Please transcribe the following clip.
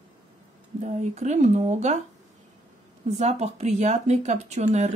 Да, икры много. Запах приятный, копченой.